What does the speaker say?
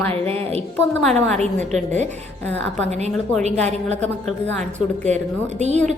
ഇപ്പോൾ ഒന്ന് മഴ മാറി നിന്നിട്ടുണ്ട്. അപ്പോൾ അങ്ങനെ ഞങ്ങൾ പുഴയും കാര്യങ്ങളൊക്കെ മക്കൾക്ക് കാണിച്ചു കൊടുക്കുമായിരുന്നു. ഇത് ഈ ഒരു